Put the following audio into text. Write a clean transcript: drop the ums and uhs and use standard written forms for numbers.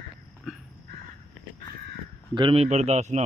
गर्मी बर्दाश्त ना।